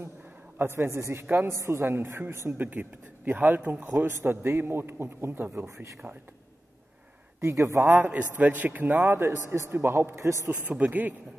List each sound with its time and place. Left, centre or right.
0.6 s a man's voice: right
2.5 s a man's voice: right
7.3 s a man's voice: right
7.9 s a man's voice: right
9.0 s a man's voice: right
10.2 s a man's voice: right
10.6 s a man's voice: right